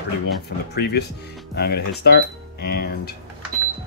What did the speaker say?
Pretty warm from the previous. I'm gonna hit start and.